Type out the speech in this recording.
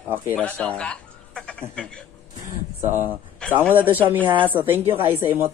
Okay ra siya. So amo na to siya, miha. So thank you kay sa imo.